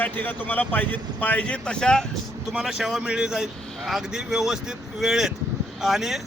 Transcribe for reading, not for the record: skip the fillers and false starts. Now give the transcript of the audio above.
या ठिकाणी तुम्हाला पाहिजे पाहिजे तशा तुम्हाला सेवा मिळली जाईल, अगदी व्यवस्थित वेळेत आणि.